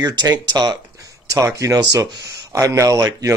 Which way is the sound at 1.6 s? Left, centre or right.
Right.